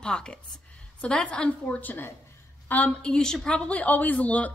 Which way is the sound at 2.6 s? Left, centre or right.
Left.